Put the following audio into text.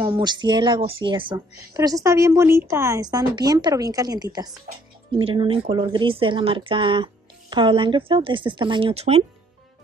Murciélagos y eso. Pero esa está bien bonita, están bien pero bien calientitas. Y miren una en color gris de la marca Karl Lagerfeld. Este es tamaño twin.